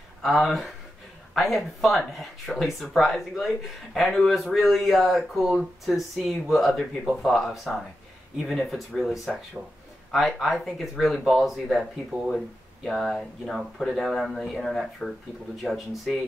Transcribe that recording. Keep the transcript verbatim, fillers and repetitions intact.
Um, I had fun, actually, surprisingly, and it was really uh, cool to see what other people thought of Sonic, even if it's really sexual. I, I think it's really ballsy that people would, uh, you know, put it out on the internet for people to judge and see.